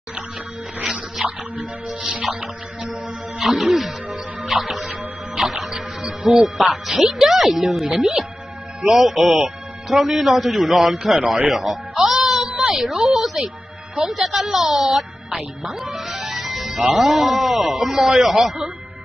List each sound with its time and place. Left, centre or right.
1.2 s music: centre
2.4 s music: centre
3.3 s speech: centre
4.5 s music: centre
6.4 s speech: centre
12.0 s a sound: centre
14.0 s speech: centre